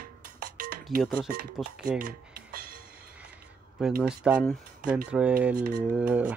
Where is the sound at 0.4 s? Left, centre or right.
Right.